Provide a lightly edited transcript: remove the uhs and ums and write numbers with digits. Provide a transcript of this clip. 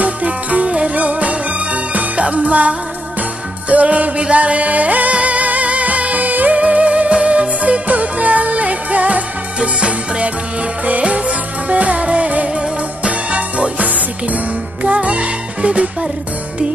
Te quiero, jamás te olvidaré. Si tú te alejas, yo siempre aquí te esperaré. Hoy sé que nunca debí partir.